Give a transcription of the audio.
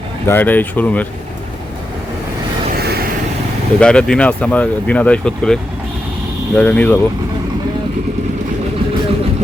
গাড়িটা এই শোরুমের। এই গাড়িটা দিনা আছে, আমরা দিনা দায় শোধ করে গাড়িটা নিয়ে যাবো।